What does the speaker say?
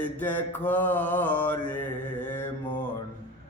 দেখো রে মন।